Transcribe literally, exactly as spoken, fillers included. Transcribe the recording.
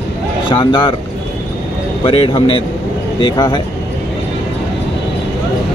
शानदार परेड हमने देखा है।